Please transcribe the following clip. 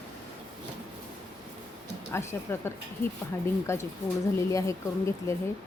अशा प्रकारे ही पहा डिंकाची पोळ झालेली आहे, करून घेतलेली आहे.